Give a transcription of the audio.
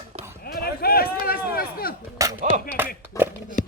Nice nice nice. 오케이, 오케이.